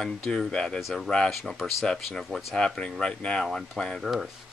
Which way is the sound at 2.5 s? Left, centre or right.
Centre.